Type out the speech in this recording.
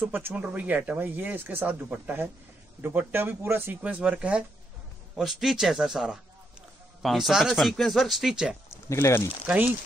155 रुपए की आइटम है ये। इसके साथ दुपट्टा है, दुपट्टा भी पूरा सीक्वेंस वर्क है और स्टिच है सर सारा। ये सारा sequence work stitch है, निकलेगा नहीं कहीं।